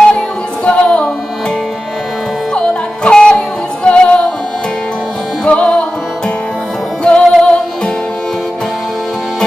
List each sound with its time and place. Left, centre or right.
0.7 s music: centre
2.5 s music: centre
5.4 s music: centre
7.0 s music: centre